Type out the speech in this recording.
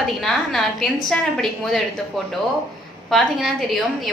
பார்த்தீங்கன்னா நான் 10th standard படிக்கும் போது எடுத்த ஃபோட்டோ பார்த்தீங்கன்னா தெரியும்.